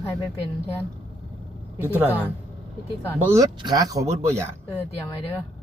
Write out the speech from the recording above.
ใครไปเป็นแทน จุดธุระหยัง พิธีกร บ่อึดขาขอบ่อึดบ่อยาก เออเตรียมไว้เด้อ